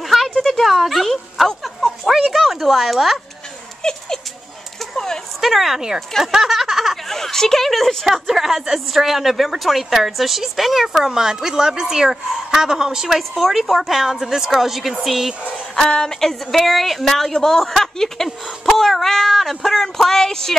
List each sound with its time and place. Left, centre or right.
0.0 s a sound: centre
0.4 s speech: centre
3.8 s dog: centre
4.9 s a sound: centre
5.4 s speech: centre
7.1 s a woman's voice: centre
13.4 s a woman's voice: centre
15.9 s speech: centre